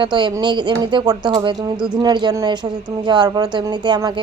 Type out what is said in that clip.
তো এমনিতেও করতে হবে, তুমি দুদিনের জন্য এসেছো, তুমি যাওয়ার পরে তো এমনিতেই আমাকে।